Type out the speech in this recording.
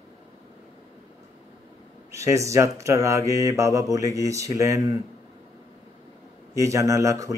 শেষ যাত্রার আগে বাবা বলে গিয়েছিলেন, এ জানালা খুলে।